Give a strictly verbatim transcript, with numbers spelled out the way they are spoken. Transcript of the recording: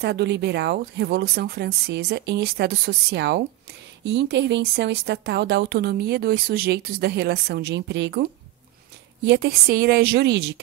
Estado liberal, Revolução Francesa, em Estado social e intervenção estatal da autonomia dos sujeitos da relação de emprego. E a terceira é jurídica.